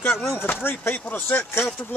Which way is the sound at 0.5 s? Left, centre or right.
Left.